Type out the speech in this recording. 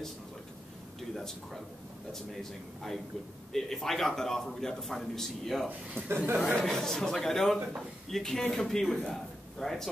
And I was like, dude, that's incredible. That's amazing. I would, if I got that offer, we'd have to find a new CEO. Right? So I was like, you can't compete with that, right? So.